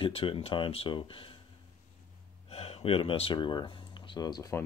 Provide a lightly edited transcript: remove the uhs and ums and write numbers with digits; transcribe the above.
Get to it in time, so we had a mess everywhere. So that was a fun.